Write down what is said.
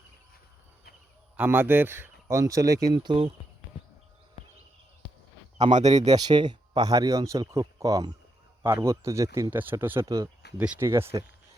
আমাদের অঞ্চলে কিন্তু, আমাদের এই দেশে পাহাড়ি অঞ্চল খুব কম। পার্বত্য যে তিনটা ছোট ছোট ডিস্ট্রিক্ট আছে,